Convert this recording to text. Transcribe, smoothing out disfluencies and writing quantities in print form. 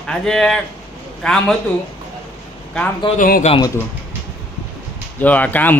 આજે કામ હતું, કામ કહું તો શું કામ હતું? જો આ કામ.